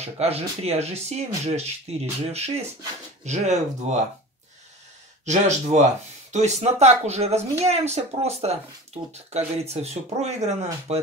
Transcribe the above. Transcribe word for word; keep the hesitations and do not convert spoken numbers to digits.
H G три, H G семь, G H четыре, G F шесть, G F два, G H два. То есть на так уже разменяемся просто. Тут, как говорится, все проиграно.